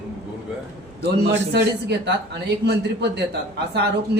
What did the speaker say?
दोन काय? दोन मर्सडीज घेतात आणि एक मंत्रीपद देतात असा आरोप.